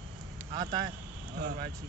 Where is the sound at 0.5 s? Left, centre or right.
Centre.